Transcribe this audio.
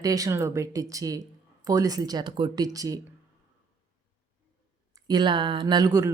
స్టేషన్లో పెట్టించి, పోలీసుల చేత కొట్టించి, ఇలా నలుగురు.